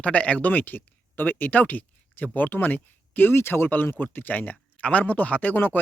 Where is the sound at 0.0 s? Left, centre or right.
Left.